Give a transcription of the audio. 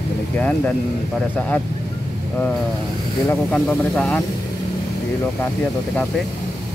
Demikian, dan pada saat dilakukan pemeriksaan di lokasi atau TKP,